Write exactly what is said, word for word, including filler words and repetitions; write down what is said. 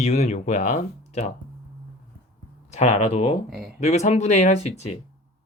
이유는 요거야. 자, 잘 알아도. 네. 너 이거 삼분의 일 할 수 있지?